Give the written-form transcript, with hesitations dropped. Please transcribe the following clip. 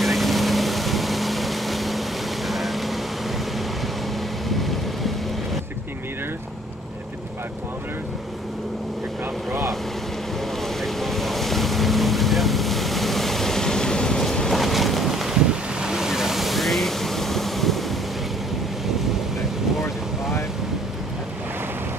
16 meters and 55 kilometers. Here comes Rob. Oh, nice ball. Yeah. 3, then 4, then 5. That's 5.